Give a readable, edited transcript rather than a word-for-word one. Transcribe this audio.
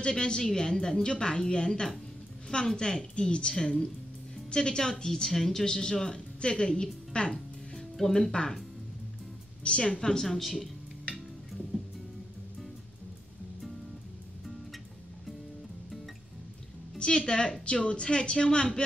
这边是圆的，你就把圆的放在底层，这个叫底层，就是说这个一半，我们把线放上去。记得韭菜千万不要。